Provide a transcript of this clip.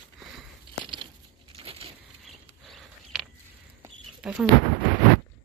ไปฝั่ง